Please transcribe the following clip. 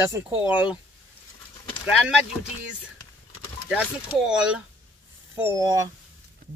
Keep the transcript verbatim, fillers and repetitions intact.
Doesn't call, grandma duties doesn't call for.